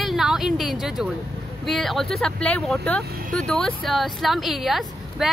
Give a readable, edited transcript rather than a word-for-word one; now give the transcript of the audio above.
Now in danger zone. We also supply water to those slum areas where